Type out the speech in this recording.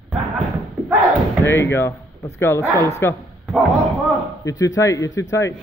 There you go. Let's go, let's go, let's go. You're too tight, you're too tight.